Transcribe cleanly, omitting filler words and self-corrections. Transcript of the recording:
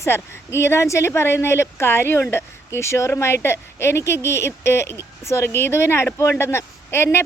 Sir, Geethanjali പറയുന്നതിലും കാര്യമുണ്ട്. കിഷോറുമായിട്ട് എനിക്ക് ഗീതുവിന് അടുപ്പമുണ്ടെന്ന് എന്നെ.